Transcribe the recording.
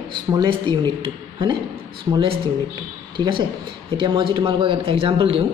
Smallest ইউনিটটো, হয়নে? Smallest ইউনিটটো, ঠিক আছে। এতিয়া মই যদি তোমালোকক এক্সাম্পল দিওঁ।